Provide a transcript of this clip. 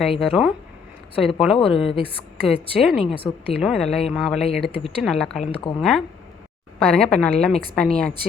ஆகி வரும். ஸோ இது போல் ஒரு விஸ்க் வச்சு நீங்கள் சுற்றிலும் இதெல்லாம் மாவெல்லாம் எடுத்து விட்டு நல்லா கலந்துக்கோங்க. பாருங்கள், இப்போ நல்லா மிக்ஸ் பண்ணியாச்சு.